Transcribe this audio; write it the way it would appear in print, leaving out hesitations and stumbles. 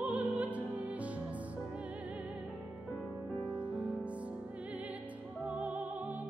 Chassé. C'est.